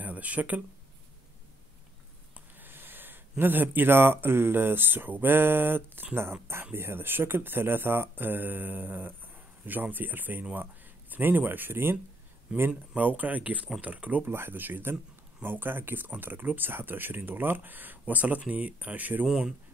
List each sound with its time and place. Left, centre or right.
0.0 s speech: right
2.5 s speech: right
12.5 s speech: right
14.3 s speech: right
19.2 s speech: centre